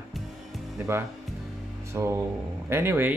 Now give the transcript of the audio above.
'Di ba? So, anyway,